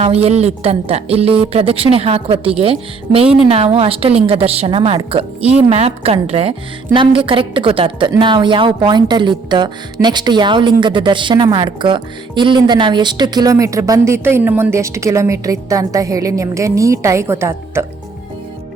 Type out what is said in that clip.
ನಾವು ಎಲ್ಲಿತ್ತಂತ. ಇಲ್ಲಿ ಪ್ರದಕ್ಷಿಣೆ ಹಾಕುವತ್ತಿಗೆ ಮೇನ್ ನಾವು ಅಷ್ಟಲಿಂಗ ದರ್ಶನ ಮಾಡ್ಕ. ಈ ಮ್ಯಾಪ್ ಕಂಡ್ರೆ ನಮಗೆ ಕರೆಕ್ಟ್ ಗೊತ್ತಾತು ನಾವು ಯಾವ ಪಾಯಿಂಟಲ್ಲಿ ಇತ್ತು, ನೆಕ್ಸ್ಟ್ ಯಾವ ಲಿಂಗದ ದರ್ಶನ ಮಾಡ್ಕ, ಇಲ್ಲಿಂದ ನಾವು ಎಷ್ಟು ಕಿಲೋಮೀಟರ್ ಬಂದಿತ್ತು, ಇನ್ನು ಮುಂದೆ ಎಷ್ಟು ಕಿಲೋಮೀಟರ್ ಇತ್ತ ಅಂತ ಹೇಳಿ ನಿಮಗೆ ನೀಟಾಗಿ ಗೊತ್ತಾತು.